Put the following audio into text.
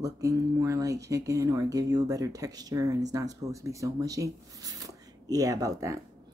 Looking more like chicken or give you a better texture, and it's not supposed to be so mushy. Yeah, about that.